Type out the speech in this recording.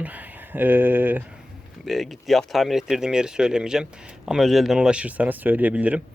Gitti tamir ettirdiğim yeri söylemeyeceğim. Ama özelden ulaşırsanız söyleyebilirim.